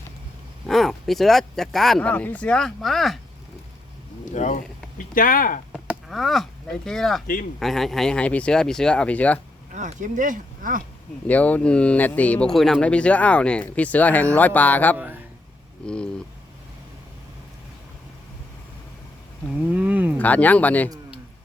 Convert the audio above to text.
อ้าวพี่เสือจัดการบัดนี้ พี่เสือมา เดี๋ยว พี่จ้า อ้าวได้ทีละ จิ้ม ให้พี่เสือพี่เสือเอาพี่เสือ อ้าวชิมดิอ้าว เดี๋ยวเนตตีบ่คุยนำได้พี่เสืออ้าวเนี่ยพี่เสือแห่งร้อยป่าครับ ขาดหยังบัดนี้